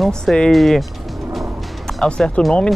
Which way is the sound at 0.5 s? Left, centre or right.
Centre.